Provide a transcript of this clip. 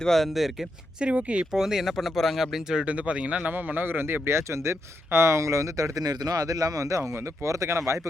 இதுவாக வந்து இருக்குது. சரி ஓகே, இப்போ வந்து என்ன பண்ண போகிறாங்க அப்படின்னு சொல்லிட்டு வந்து பார்த்தீங்கன்னா நம்ம மனோகர் வந்து எப்படியாச்சும் வந்து அவங்கள வந்து தடுத்து நிறுத்தணும். அது இல்லாமல் வந்து அவங்க வந்து போகிறதுக்கான வாய்ப்பு.